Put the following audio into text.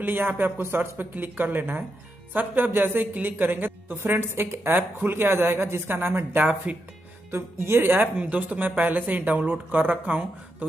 यहाँ पे आपको सर्च पे क्लिक कर लेना है। सर्च पे आप जैसे ही क्लिक करेंगे तो फ्रेंड्स एक ऐप खुल के आ जाएगा जिसका नाम है डाफिट। तो ये ऐप दोस्तों मैं पहले से ही डाउनलोड कर रखा हूँ। तो